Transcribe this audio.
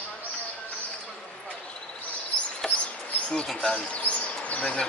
شو انت.